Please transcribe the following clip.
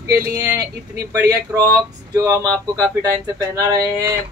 के लिए इतनी बढ़िया क्रॉक्स जो हम आपको काफी टाइम से पहना रहे हैं।